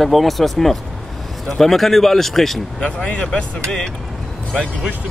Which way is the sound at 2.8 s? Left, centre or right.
Left.